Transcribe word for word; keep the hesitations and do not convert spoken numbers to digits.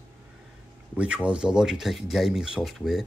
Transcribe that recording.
which was the Logitech gaming software.